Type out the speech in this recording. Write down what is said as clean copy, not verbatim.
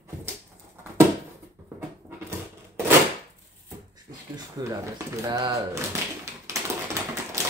Je fais ce que je peux là, parce que là...